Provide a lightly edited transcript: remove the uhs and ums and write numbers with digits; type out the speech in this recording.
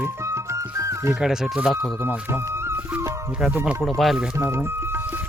इकडल्या साईडचं दाखवतो तुम्हाला. हे काय तुम्हाला कुठं पाहायला भेटणार नाही.